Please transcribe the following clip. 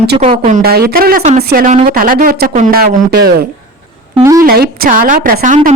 ఉంచుకోకుండా, ఇతరుల సమస్యలో నువ్వు తలదూర్చకుండా ఉంటే నీ లైఫ్ చాలా ప్రశాంతంగా.